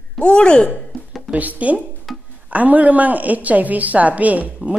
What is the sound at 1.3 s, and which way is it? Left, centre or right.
A woman's voice, right.